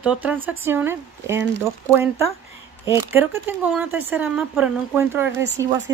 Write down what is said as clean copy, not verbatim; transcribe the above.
Dos transacciones en dos cuentas. Creo que tengo una tercera más, pero no encuentro el recibo así.